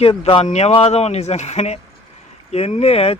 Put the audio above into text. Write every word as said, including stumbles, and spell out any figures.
ధన్యవాదం నిజంగానే. ఎన్ని.